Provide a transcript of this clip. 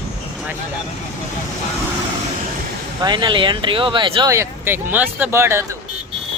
માછલા. Finally entry હો ભાઈ. જો, એક કંઈક મસ્ત બર્ડ હતું.